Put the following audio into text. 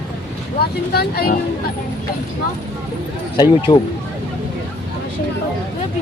Washington, ayun yung page mo? Sa YouTube. Washington.